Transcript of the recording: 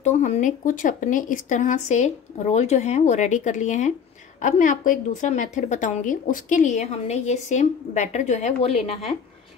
तो हमने कुछ अपने इस तरह से रोल जो हैं वो रेडी कर लिए हैं। अब मैं आपको एक दूसरा मेथड बताऊंगी। उसके लिए हमने ये सेम बैटर जो है वो लेना है।